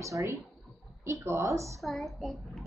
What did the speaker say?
Sorry. Equals 40.